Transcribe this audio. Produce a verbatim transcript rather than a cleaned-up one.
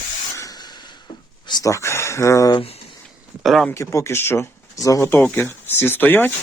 Ось так. Е, рамки поки що заготовки всі стоять.